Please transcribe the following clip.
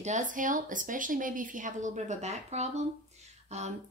It does help, especially maybe if you have a little bit of a back problem.